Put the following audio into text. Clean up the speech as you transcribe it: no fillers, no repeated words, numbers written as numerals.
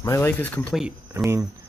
My life is complete. I mean,